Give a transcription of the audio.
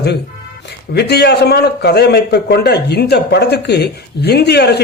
வித்தியாசமான கதையமைப்பை கொண்ட இந்த படத்துக்கு இந்திய அரசின்.